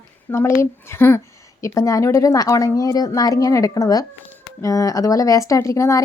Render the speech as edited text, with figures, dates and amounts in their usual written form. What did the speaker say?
നമ്മളീ ഇപ്പം ഞാനിവിടെ ഒരു ഉണങ്ങിയൊരു നാരങ്ങയാണ് എടുക്കുന്നത്. അതുപോലെ വേസ്റ്റായിട്ടിരിക്കുന്ന നാരങ്ങ.